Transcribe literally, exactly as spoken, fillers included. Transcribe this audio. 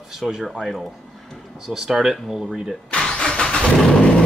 Shows your idle. So start it and we'll read it.